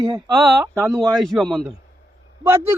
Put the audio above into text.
હા. તાનું આવીશું અમન તો. બધી.